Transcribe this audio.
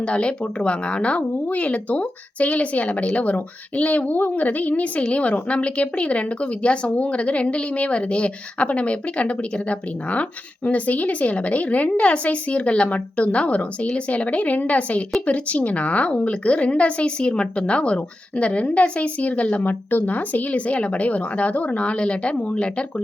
வந்தாலே போட்டுருவாங்க. ஆனா ஊ எழுத்தும் செய்யுளிசை அளபெடையில வரும். இல்லை ஊங்கிறது இன்னிசையிலயும் வரும். நம்மளுக்கு எப்படி இது 2க்கும் வித்தியாசம்? ஊங்கிறது 2லயுமே வருதே! அப்ப நம்ம எப்படி கண்டுபிடிக்கிறது அப்படின்னா, இந்த செய்யுளிசை அளபெடை 2 அசை சீர்கள்ல மட்டும் தான் வரும். செய்யுளிசை அளபெடை 2 அசை பிரிச்சீங்கன்னா, உங்களுக்கு 2 அசை சீர் மட்டும் தான் வரும். இந்த 2 அசை சீர்கள்ல மட்டும் தான் செய்யுளிசை அளபெடை வரும். அதாவது ஒரு 4 லெட்டர், 3 லெட்டர்க்குள்ள.